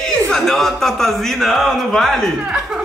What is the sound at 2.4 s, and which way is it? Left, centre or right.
Speech, centre.